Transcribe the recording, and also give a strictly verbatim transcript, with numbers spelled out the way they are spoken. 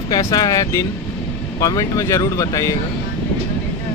कैसा है दिन, कमेंट में ज़रूर बताइएगा।